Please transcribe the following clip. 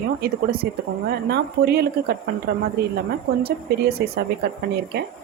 இது கூட சேர்த்துக்கோங்க. நான் பொரியலுக்கு கட் பண்ணுற மாதிரி இல்லாமல் கொஞ்சம் பெரிய சைஸாகவே கட் பண்ணியிருக்கேன்.